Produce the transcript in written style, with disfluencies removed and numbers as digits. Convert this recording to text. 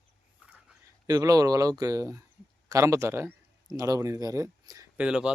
இது போல் ஒரு அளவுக்கு கரம்பத்தரை நடவு பண்ணியிருக்காரு. இப்போ இதில்.